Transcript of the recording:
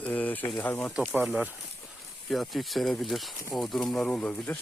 Şöyle hayvan toparlar. Fiyatı yükselebilir. O durumlar olabilir.